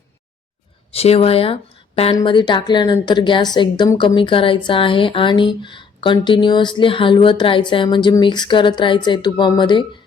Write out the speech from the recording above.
शेवया पॅनमध्ये टाकल्यानंतर गॅस एकदम कमी करायचा आहे आणि कंटिन्युअसली हलवत राहायचं आहे, म्हणजे मिक्स करत राहायचं आहे तुपामध्ये.